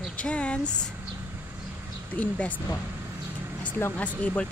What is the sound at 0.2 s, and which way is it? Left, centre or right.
Speech, centre.